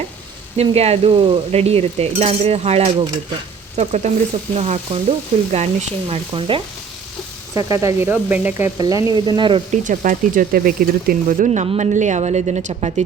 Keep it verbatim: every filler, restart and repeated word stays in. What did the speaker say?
ನಿಮಗೆ ಅದು ರೆಡಿ ಇರುತ್ತೆ, ಇಲ್ಲಾಂದರೆ ಹಾಳಾಗೋಗುತ್ತೆ. ಸೊ ಕೊತ್ತಂಬರಿ ಸೊಪ್ಪನ್ನು ಹಾಕ್ಕೊಂಡು ಫುಲ್ ಗಾರ್ನಿಷಿಂಗ್ ಮಾಡಿಕೊಂಡ್ರೆ ಸಖತ್ತಾಗಿರೋ ಬೆಂಡೆಕಾಯಿ ಪಲ್ಯ. ನೀವು ಇದನ್ನು ರೊಟ್ಟಿ, ಚಪಾತಿ ಜೊತೆ ಬೇಕಿದ್ದರೂ ತಿನ್ಬೋದು. ನಮ್ಮ ಮನೇಲಿ ಯಾವಾಗಲೂ ಇದನ್ನು ಚಪಾತಿ.